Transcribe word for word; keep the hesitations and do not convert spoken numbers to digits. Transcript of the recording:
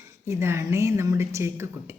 ഇതാണ് നമ്മുടെ ചേക്കുക്കുട്ടി.